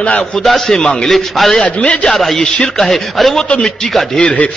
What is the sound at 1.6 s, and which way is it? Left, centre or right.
Speech, left.